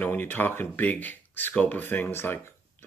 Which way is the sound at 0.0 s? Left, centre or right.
Left.